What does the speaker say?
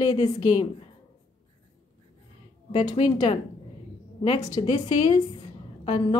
Play this game? Badminton. Next, this is a